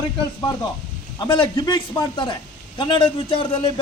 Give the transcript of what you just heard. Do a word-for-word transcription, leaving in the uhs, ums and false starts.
ಕಳಿಸ್ಬಾರ್ದು. ಆಮೇಲೆ ಗಿಮಿಕ್ಸ್ ಮಾಡ್ತಾರೆ ಕನ್ನಡದ ವಿಚಾರದಲ್ಲಿ.